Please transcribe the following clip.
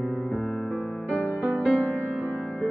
(no speech)